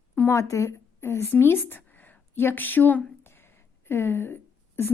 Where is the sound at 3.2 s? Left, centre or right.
Left.